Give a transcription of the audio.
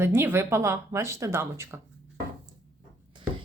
На дні випала, бачите, дамочка.